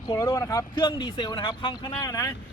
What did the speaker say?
โคโลราโดนะครับ เครื่องดีเซลนะครับข้างหน้านะ